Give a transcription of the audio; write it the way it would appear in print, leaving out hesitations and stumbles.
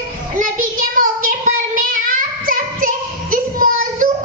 नबी के मौके पर मैं आप सबसे जिस मौजू।